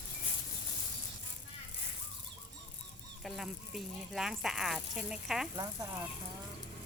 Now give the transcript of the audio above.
กะหล่ำปีล้างสะอาดใช่ไหมคะ ล้างสะอาดครับ